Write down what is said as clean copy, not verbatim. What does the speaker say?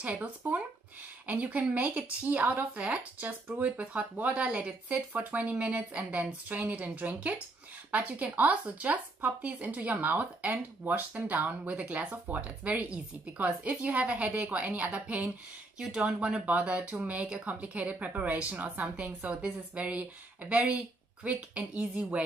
Tablespoon. And you can make a tea out of that. Just brew it with hot water, let it sit for 20 minutes and then strain it and drink it. But you can also just pop these into your mouth and wash them down with a glass of water. It's very easy because if you have a headache or any other pain, you don't want to bother to make a complicated preparation or something. So this is a very quick and easy way.